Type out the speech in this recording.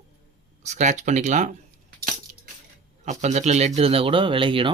Scratch பண்ணிக்கலாம். அப்போ அந்த இடத்துல லெட் இருந்தால் கூட விலகிடும்.